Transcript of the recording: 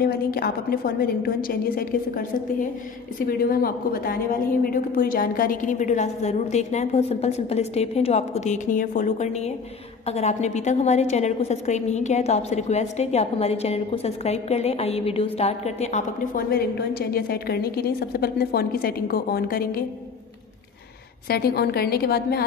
वाले हैं कि आप अपने फ़ोन में रिंगटोन चेंज या सेट कैसे कर सकते हैं। इसी वीडियो में हम आपको बताने वाले हैं। वीडियो की पूरी जानकारी के लिए वीडियो लास्ट ज़रूर देखना है। बहुत simple simple step हैं जो आपको देखनी है, फॉलो करनी है। अगर आपने अभी तक हमारे चैनल को सब्सक्राइब नहीं किया है तो आपसे रिक्वेस्ट है कि आप हमारे चैनल को सब्सक्राइब कर लें। आइए वीडियो स्टार्ट करते हैं। आप अपने फ़ोन में रिंगटोन चेंज या सेट करने के लिए सबसे पहले अपने फ़ोन की सेटिंग को ऑन करेंगे। सेटिंग ऑन करने के बाद में।